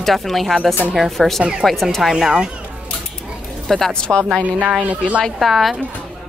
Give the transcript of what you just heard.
Definitely had this in here for quite some time now. But that's $12.99 if you like that.